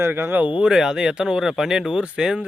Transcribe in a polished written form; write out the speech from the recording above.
இருக்காங்க. ஊர் அது எத்தனை ஊர், 12 ஊர் சேர்ந்து.